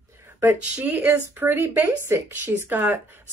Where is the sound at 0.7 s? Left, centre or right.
Right.